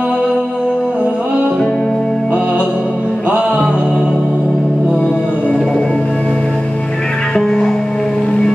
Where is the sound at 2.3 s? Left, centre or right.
Right.